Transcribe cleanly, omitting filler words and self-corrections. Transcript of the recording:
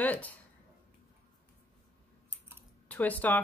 Twist off.